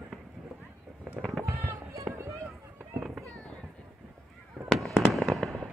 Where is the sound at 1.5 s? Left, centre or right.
Right.